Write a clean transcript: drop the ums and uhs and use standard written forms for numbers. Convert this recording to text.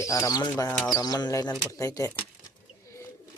ಅವ್ರ ಅಮ್ಮನ ಲೈನಲ್ಲಿ ಬರ್ತೈತೆ.